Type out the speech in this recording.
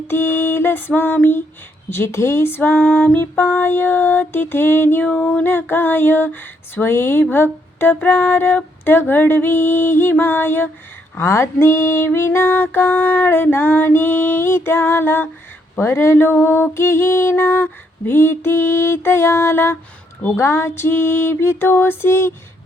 तील स्वामी. जिथे स्वामी पाय तिथे न्यून काय, स्वये भक्त प्रारब्ध घडवी ही माय. आज्ञे विना काळ ना नेई त्याला, परलोकीही ना भीती तयाला. उगाची भीतोसी.